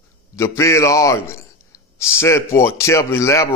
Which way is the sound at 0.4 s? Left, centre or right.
Centre.